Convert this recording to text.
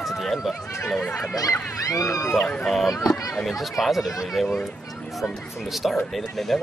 To the end, but you know, we're gonna come back. But I mean, just positively, they were from the start. They never.